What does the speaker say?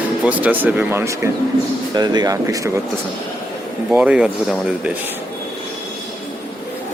Poster চেপে মানুষকে তাদের দিকে আকৃষ্ট করতেছেন। বড়ই অদ্ভুত আমাদের দেশ।